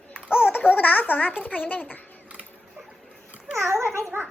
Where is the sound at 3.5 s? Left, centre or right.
Right.